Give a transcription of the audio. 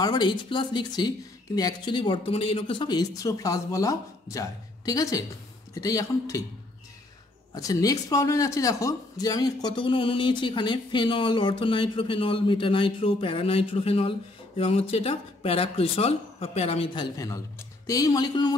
বারবার H+ লিখছি, কিন্তু অ্যাকচুয়ালি বর্তমানে এগুলোকে সব H3O+ বলা যায়, ঠিক আছে, এটাই এখন ঠিক। আচ্ছা, নেক্সট প্রবলেম যাচ্ছে, দেখো যে আমি কতগুলো অণু নিয়েছি এখানে, ফেনল, অর্থোনাইট্রোফেনল, মেটানাইট্রো, প্যারানাইট্রোফেনল এবং হচ্ছে এটা প্যারাক্রিসল বা প্যারামিথাইল ফেনল। তো এই মলিকুলের